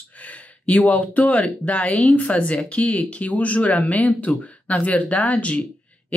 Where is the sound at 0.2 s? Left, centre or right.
Left.